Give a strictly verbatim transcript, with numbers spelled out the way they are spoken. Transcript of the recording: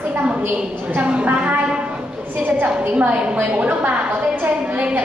Sinh năm một nghìn chín trăm ba mươi hai. Xin trân trọng kính mời mười bốn ông bà có tên trên lên nhận.